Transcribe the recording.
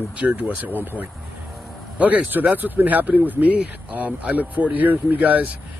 Dear to us at one point. Okay, so that's what's been happening with me. I look forward to hearing from you guys.